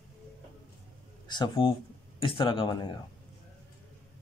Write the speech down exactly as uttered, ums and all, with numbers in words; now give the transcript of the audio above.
सफ़ूफ इस तरह का बनेगा।